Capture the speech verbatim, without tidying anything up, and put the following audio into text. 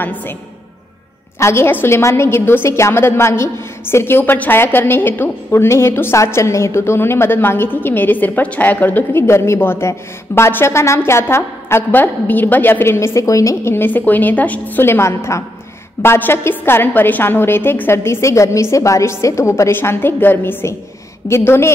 से। आगे है, सुलेमान ने गिद्धों से क्या मदद मांगी? सिर के ऊपर छाया करने हेतु, उड़ने हेतु, साथ चलने हेतु। तो उन्होंने मदद मांगी थी कि मेरे सिर पर छाया कर दो क्योंकि गर्मी बहुत है। बादशाह का नाम क्या था? अकबर, बीरबल या फिर इनमें से कोई नहीं? इनमें से कोई नहीं था, सुलेमान था। बादशाह किस कारण परेशान हो रहे थे? सर्दी से, गर्मी से, बारिश से। तो वो परेशान थे गर्मी से। गिद्धों ने।